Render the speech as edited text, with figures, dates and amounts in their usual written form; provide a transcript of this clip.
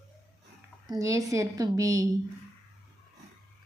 ஏ சேர்ப்பு பி.